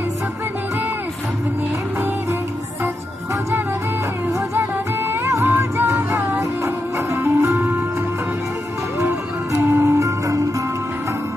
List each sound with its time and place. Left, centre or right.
4.6 s music: right
9.6 s music: right
9.9 s music: right